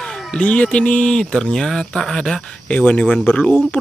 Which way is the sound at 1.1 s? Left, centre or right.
Centre.